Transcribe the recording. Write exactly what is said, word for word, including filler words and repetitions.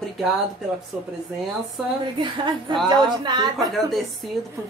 Obrigado pela sua presença. Obrigada. Tá? De nada. Fico agradecido por